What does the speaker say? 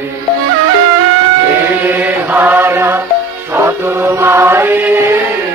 ছেলে হারা শত মায়ের।